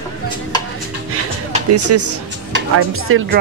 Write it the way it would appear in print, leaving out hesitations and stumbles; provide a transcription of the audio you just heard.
This is, I'm still dry.